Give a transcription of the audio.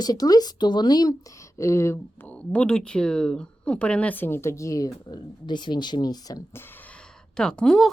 Лист, то вони будуть, ну, перенесені тоді десь в інше місце. Так, мох.